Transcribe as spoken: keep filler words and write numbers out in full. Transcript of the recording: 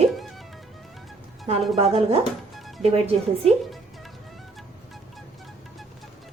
నాలుగు భాగాలుగా డివైడ్ చేసేసి.